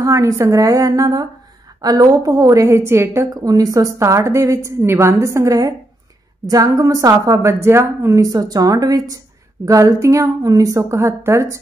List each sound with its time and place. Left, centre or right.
0.0 s a woman's voice: right
3.3 s a woman's voice: right
8.2 s a woman's voice: right